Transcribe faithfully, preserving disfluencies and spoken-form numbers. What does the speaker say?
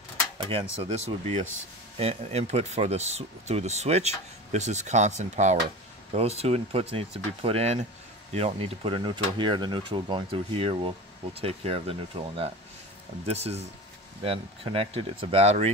Again, so this would be a s- input for the through the switch. This is constant power. Those two inputs need to be put in. You don't need to put a neutral here. The neutral going through here will, will take care of the neutral on that. And this is then connected. It's a battery.